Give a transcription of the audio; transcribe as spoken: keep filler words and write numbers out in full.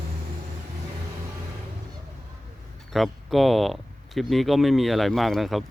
ครับก็คลิปนี้ก็ไม่มีอะไรมากนะครับ